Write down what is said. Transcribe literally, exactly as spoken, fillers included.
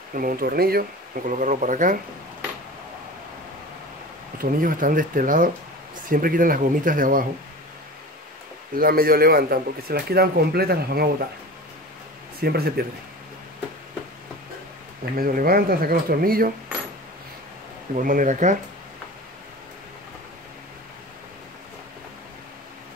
Tenemos un tornillo, vamos a colocarlo para acá. Los tornillos están de este lado. Siempre quitan las gomitas de abajo. La medio levantan, porque si las quitan completas las van a botar. Siempre se pierden. Las medio levantan, sacan los tornillos. De igual manera acá.